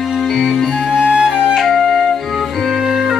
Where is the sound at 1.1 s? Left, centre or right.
Right.